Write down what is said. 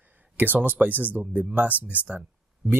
que son los países donde más me están.